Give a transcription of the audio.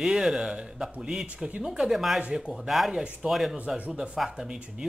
Da política, que nunca é demais recordar, e a história nos ajuda fartamente nisso.